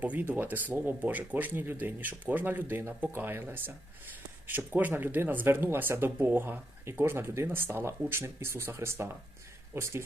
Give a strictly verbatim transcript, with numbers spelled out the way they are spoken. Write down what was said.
Проповідувати Слово Боже кожній людині, щоб кожна людина покаялася, щоб кожна людина звернулася до Бога і кожна людина стала учнем Ісуса Христа. Оскільки